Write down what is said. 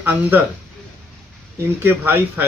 अंदर इनके भाई।